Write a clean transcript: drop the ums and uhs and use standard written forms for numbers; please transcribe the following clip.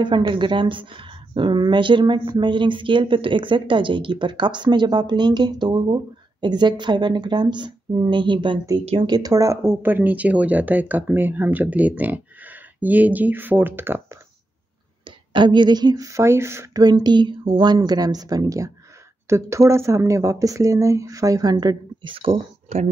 500 grams measuring scale पे तो exact आ जाएगी, पर कप्स में जब आप लेंगे तो वो एग्जैक्ट 500 ग्राम्स नहीं बनती, क्योंकि थोड़ा ऊपर नीचे हो जाता है कप में हम जब लेते हैं। ये जी फोर्थ कप। अब ये देखें 521 ग्राम्स बन गया, तो थोड़ा सा हमने वापस लेना है 500 इसको करना।